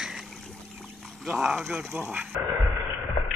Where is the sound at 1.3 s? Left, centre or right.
Centre.